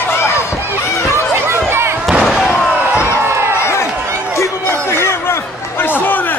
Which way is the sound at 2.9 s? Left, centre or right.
Left.